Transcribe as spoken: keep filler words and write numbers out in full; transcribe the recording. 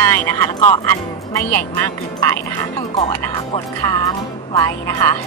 ายนะคะ แล้วก็อันไม่ใหญ่มากเกินไปนะคะตั้งก่อนนะคะ กดค้างไว้นะคะ